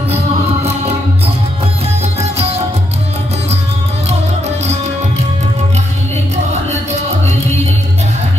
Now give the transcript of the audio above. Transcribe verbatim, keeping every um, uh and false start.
மயிலை போல தோகை.